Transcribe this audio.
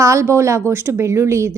ಕಾಲು bowl ಆಗುವಷ್ಟು ಬೆಳ್ಳುಳ್ಳಿ.